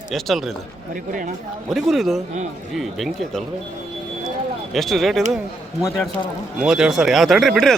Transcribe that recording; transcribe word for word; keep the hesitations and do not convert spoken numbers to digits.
ಎಷ್ಟಲ್ರಿ ಇದು? ಮರಿ ಕುರಿ ಅಣ್ಣ. ಮರಿ ಕುರಿ ಇದು? ಈ ಬೆಂಕಿ ಐತಲ್ರಿ. ಎಷ್ಟು ರೇಟ್ ಇದು? ಮೂವತ್ತೆರಡು ಸಾವಿರ. ಮೂವತ್ತೆರಡು ಸಾವಿರ. ಯಾವ ತಡ್ರಿ, ಬಿಡ್ರಿ.